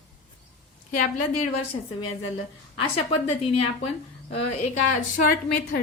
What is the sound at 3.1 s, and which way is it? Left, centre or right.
A woman's voice, left.